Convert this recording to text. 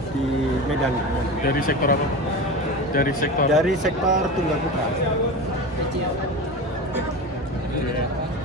Di Medan. Dari sektor apa? Dari sektor tunggal putra. Oke.